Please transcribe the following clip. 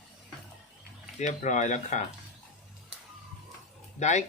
เรียบร้อยแล้วค่ะ ได้